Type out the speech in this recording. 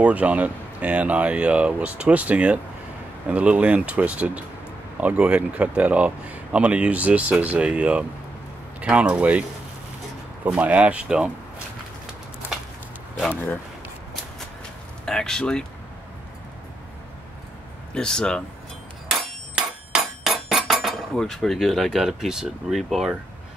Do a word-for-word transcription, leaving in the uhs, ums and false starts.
Forge on it, and I uh, was twisting it, and the little end twisted. I'll go ahead and cut that off. I'm gonna use this as a um, counterweight for my ash dump down here. Actually, this uh, works pretty good. I got a piece of rebar.